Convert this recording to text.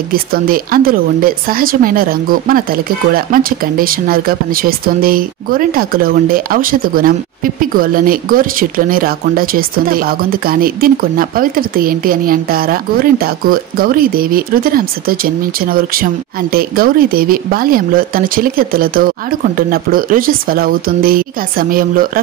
తగ్గిస్తుంది. అందులో ఉండే సహజమైన రంగు మన తలకి కూడా మంచి కండిషనర్ గా పనిచేస్తుంది. గోరింటాకులో ఉండే ఔషధ గుణం పిప్పి గోళ్ళని గోరు చెట్లని రాకుండా చేస్తుంది. బాగుంది, కానీ దీనికి ఉన్న పవిత్రత ఏంటి అని అంటారా? గోరింటాకు గౌరీదేవి రుద్రాంశతో జన్మించిన వృక్షం. అంటే గౌరీదేవి బాల్యంలో తన చిలికెత్తలతో ఆడుకుంటున్నప్పుడు రుజస్వల అవుతుంది. ఇక ఆ సమయంలో